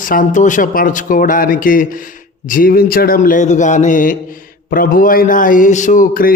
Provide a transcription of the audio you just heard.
సంతోషపరచుకోవడానికి జీవించడం లేదు, కానీ ప్రభువైన యేసు.